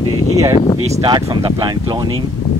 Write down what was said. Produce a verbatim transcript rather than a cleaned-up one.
Here we start from the plant cloning.